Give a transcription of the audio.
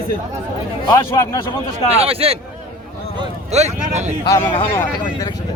হয় সোহাগ 950 টাকা। পাইছেন? হ্যাঁ মামা, হ্যাঁ মামা।